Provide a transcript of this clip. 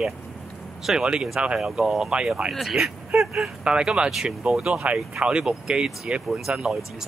嘅。雖然我呢件衫係有個咪嘅牌子，但係今日全部都係靠呢部機自己本身內置。